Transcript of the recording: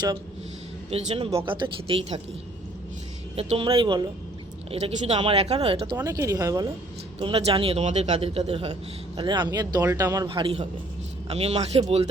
সব এর জন্য বকা তো খেতেই থাকি। তোমরাই বলো, এটা কি শুধু আমার একার হয়? এটা তো অনেকেরই হয় বলো। তোমরা জানিও তোমাদের কাদের কাদের হয়, তাহলে আমি আর দলটা আমার ভারী হবে। আমি মাকে বলতে।